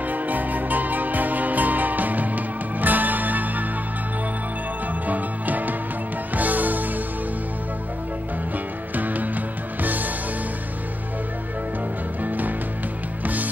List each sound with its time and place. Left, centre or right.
0.0 s music: right
5.0 s music: right
8.9 s music: right
12.2 s music: right